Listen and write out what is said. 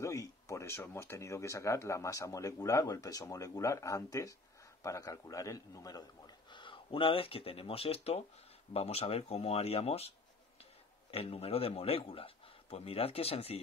Y por eso hemos tenido que sacar la masa molecular o el peso molecular antes para calcular el número de moles. Una vez que tenemos esto, vamos a ver cómo haríamos el número de moléculas. Pues mirad qué sencillo.